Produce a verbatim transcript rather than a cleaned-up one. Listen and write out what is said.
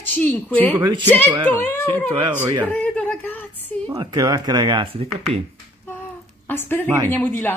cinque? cinque per cento cento euro. cento euro, non ci io. Credo, ragazzi. Ma che vacca, ragazzi, ti capì? Ah, aspettate che veniamo di là.